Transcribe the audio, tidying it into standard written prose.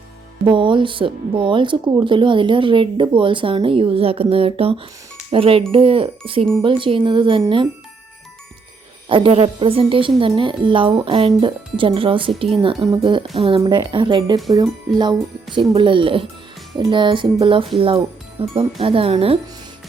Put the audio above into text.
Balls കൂടുതലും അതിൽ red ബോൾസാണ് use ആക്കുന്നത് കേട്ടോ. റെഡ് സിമ്പിൾ ചെയ്യുന്നത് തന്നെ, അതിന്റെ റെപ്രസെൻറ്റേഷൻ തന്നെ love and generosity എന്ന്. നമുക്ക് നമ്മുടെ റെഡ് എപ്പോഴും ലവ് സിമ്പിളല്ലേ, symbol of love. അപ്പം അതാണ്.